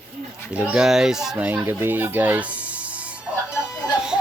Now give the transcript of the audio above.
Hello guys, maayong gabi guys.